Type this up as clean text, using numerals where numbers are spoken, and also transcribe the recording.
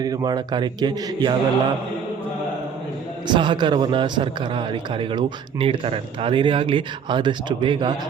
ನಿರ್ಮಾಣ ಕಾರ್ಯಕ್ಕೆ ಯಾವೆಲ್ಲ ಸಹಕಾರವನ್ನು ಸರ್ಕಾರ ಅಧಿಕಾರಿಗಳು ನೀಡ್ತಾರೆ ಅಂತ. ಅದೇನೇ ಆಗಲಿ, ಆದಷ್ಟು ಬೇಗ.